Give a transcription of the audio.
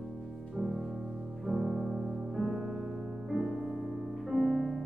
(no speech)